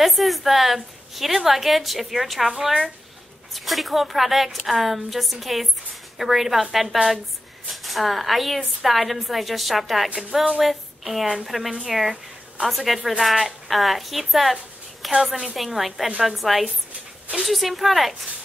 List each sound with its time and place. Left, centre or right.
0.0 s a woman's voice: centre
10.6 s a sound: centre
11.4 s a woman's voice: centre